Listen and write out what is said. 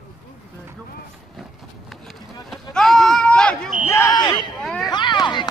Thank you. Thank you. Yeah.